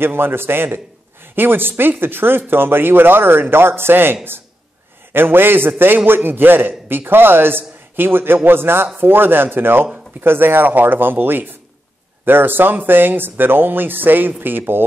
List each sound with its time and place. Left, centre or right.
0.0 s a man's voice: right